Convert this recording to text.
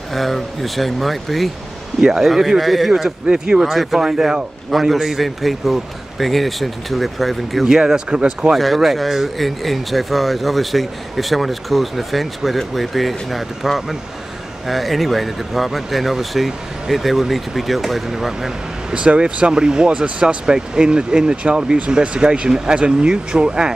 You're saying might be? Yeah, if you were to find out one I believe in people being innocent until they're proven guilty. Yeah, that's quite correct. So insofar as obviously if someone has caused an offence, whether it be in our department, anywhere in the department, then obviously they will need to be dealt with in the right manner. So if somebody was a suspect in the child abuse investigation as a neutral act,